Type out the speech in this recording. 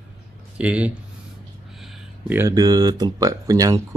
Okey. Dia ada tempat penyangkut.